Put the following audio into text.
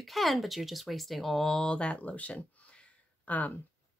You can, but you're just wasting all that lotion.